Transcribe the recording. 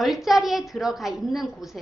별자리에 들어가 있는 곳에.